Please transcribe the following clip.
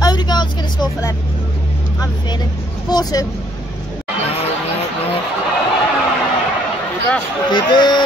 Odegaard's going to score for them. I have a feeling. 4-2. Keeper.